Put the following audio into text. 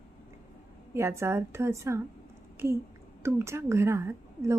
याचा अर्थ असा की तुमच्या घरात.